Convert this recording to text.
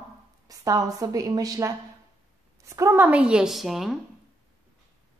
Wstałam sobie i myślę, skoro mamy jesień,